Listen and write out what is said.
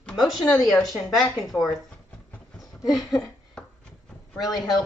Motion of the ocean, back and forth. Really help.